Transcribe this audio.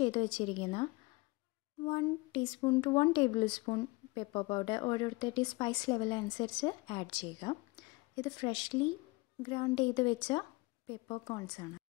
ചെയ്ത് വെച്ചിരിക്കുന്ന 1 teaspoon to 1 tablespoon pepper powder ഓരോരുത്തരുടെ സ്പൈസ് ലെവൽ അനുസരിച്ച് ആഡ് ചെയ്യുക. ഇത് ഫ്രഷ്ലി ഗ്രൗണ്ട് ചെയ്ത് വെച്ച പെപ്പർ കോൺസ് ആണ്.